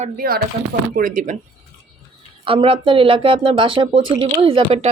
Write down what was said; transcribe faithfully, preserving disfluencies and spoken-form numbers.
দিয়ে order confirm করে দিবেন। আমরা আপনার এলাকায় আপনার বাসায় পৌঁছে দিব। হিজাবের টাকা।